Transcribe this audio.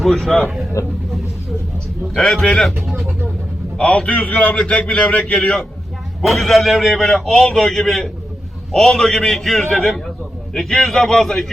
Kuş ha. Evet beyler. 600 gramlık tek bir levrek geliyor. Bu güzel levreyi böyle olduğu gibi 200 dedim. 200'den fazla.